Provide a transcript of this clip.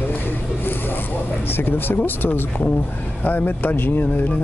Esse aqui deve ser gostoso com... Ah, é metadinha nele, né?